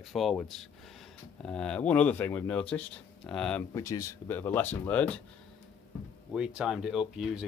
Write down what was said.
Forwards. One other thing we've noticed, which is a bit of a lesson learned, we timed it up using